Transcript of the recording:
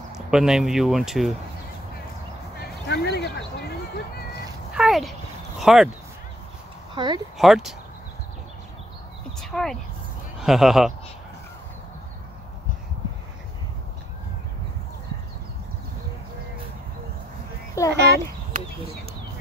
What name you want to? I'm gonna get my phone really quick. Hard. Hard. Hard? Hard? It's hard. Hello, Hard.